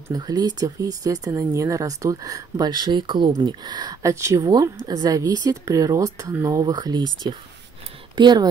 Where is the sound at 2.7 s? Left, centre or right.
Right.